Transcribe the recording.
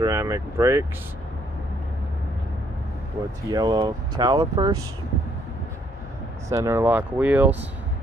Ceramic brakes with yellow calipers, Centerlock wheels.